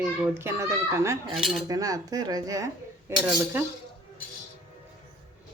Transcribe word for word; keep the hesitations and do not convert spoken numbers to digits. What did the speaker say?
ಈಗ ಓದ್ಕೊನ್ನೋದೇ ಬಿಟ್ಟಾನ. ಎರಡು ಮೂರು ದಿನ ಆತು ರಜೆ ಇರೋದಕ್ಕೆ.